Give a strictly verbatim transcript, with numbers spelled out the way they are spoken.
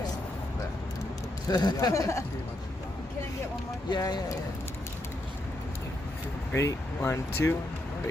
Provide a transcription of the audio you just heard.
Can I get one more? Yeah, yeah, yeah. Ready? One, two.